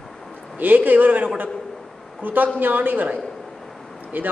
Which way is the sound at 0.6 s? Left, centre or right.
Right.